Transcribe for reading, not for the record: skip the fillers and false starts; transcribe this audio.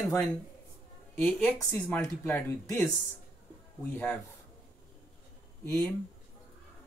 When AX is multiplied with this, we have M.